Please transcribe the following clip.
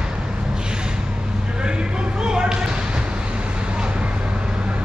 Get ready to go through, aren't you?